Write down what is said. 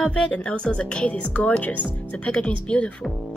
Of it, and also the case is gorgeous. The packaging is beautiful.